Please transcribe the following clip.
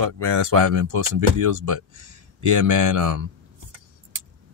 Fuck, man. That's why I haven't been posting videos. But yeah, man.